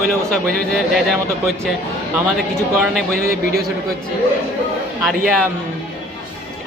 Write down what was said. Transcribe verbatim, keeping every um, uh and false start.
সব বসে বসে যে যার মতো করছে, আমাদের কিছু করার নেই, বসে বসে ভিডিও শ্যুট করছি। আর ইয়া।